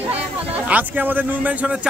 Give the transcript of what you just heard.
আজকে আমাদের নূর ম্যানশনের।